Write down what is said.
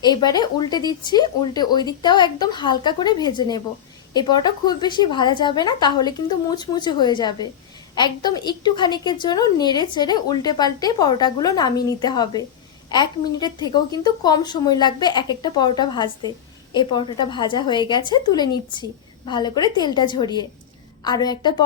এবারে উল্টে দিচ্ছি, উল্টে ওই দিকটাও একদম হালকা করে ভেজে নেব। এই পরোটা খুব বেশি ভাজা যাবে না, তাহলে কিন্তু মুচমুচে হয়ে যাবে। একদম একটু খানিকের জন্য নেড়ে চেড়ে উল্টে পাল্টে পরোটাগুলো নামিয়ে নিতে হবে। 1 মিনিটের থেকেও কিন্তু কম সময় লাগবে এক একটা পরোটা ভাজতে। এই পরোটাটা ভাজা হয়ে গেছে, তুলে নিচ্ছি ভালো করে তেলটা ঝরিয়ে। আরও একটা।